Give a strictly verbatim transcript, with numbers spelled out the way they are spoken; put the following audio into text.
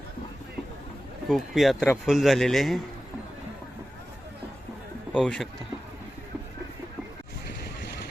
खूप यात्रा फुल झालेली आहे, पाहू शकता.